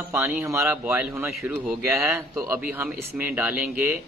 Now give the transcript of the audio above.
पानी हमारा बॉयल होना शुरू हो गया है, तो अभी हम इसमें डालेंगे।